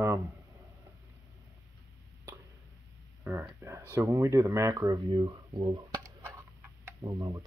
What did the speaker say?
All right, so when we do the macro view, we'll know what